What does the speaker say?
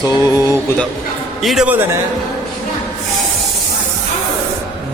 ಸೋಕುದ ಈಡೆ ಬೋದಾನೆ.